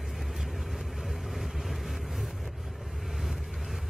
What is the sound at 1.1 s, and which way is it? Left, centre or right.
Vehicle, centre.